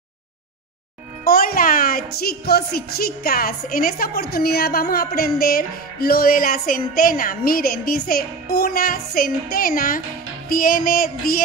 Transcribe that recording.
Hola chicos y chicas, en esta oportunidad vamos a aprender lo de la centena. Miren, dice una centena tiene 10.